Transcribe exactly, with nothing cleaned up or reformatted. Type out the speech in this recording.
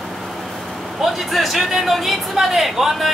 本日終点の新津までご案内。